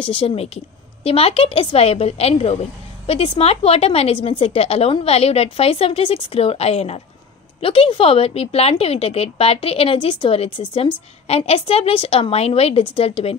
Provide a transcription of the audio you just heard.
Decision making. The market is viable and growing, with the smart water management sector alone valued at 576 crore INR. Looking forward, we plan to integrate battery energy storage systems and establish a mine-wide digital twin.